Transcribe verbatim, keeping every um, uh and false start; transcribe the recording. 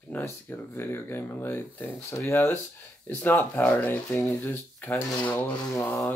Be nice to get a video game related thing. So yeah, this, it's not powered or anything. You just kind of roll it along.